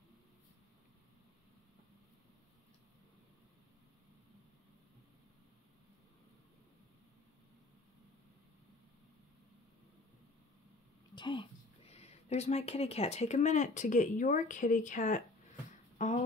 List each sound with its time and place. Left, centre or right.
11.1 s speech: centre